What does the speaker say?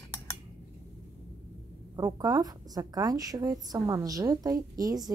Рукав заканчивается манжетой из